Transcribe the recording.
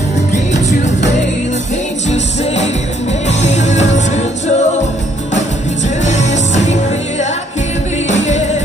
The games you play, the things you say, they make me lose control. You dirty secret I can't be.